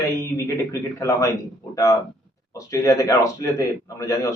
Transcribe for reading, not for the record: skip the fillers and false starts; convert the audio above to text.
এই উইকেটে ক্রিকেট খেলা হয়নি। ওটা অস্ট্রেলিয়া থেকে, আর অস্ট্রেলিয়াতে আমরা জানি।